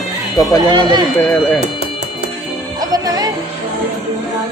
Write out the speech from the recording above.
Kepanjangan dari PLN. Apa namanya?